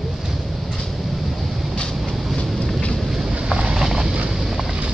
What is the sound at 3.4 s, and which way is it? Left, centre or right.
Vehicle, right.